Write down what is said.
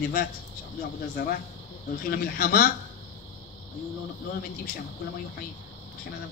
נבט, שעבדו עבודה זרה, והולכים למלחמה, היו לא מתים שם, כולם היו חיים. לכן אדם.